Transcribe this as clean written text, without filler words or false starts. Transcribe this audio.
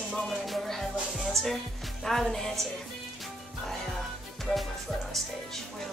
The moment I never had like an answer. Now I have an answer. I broke my foot on stage.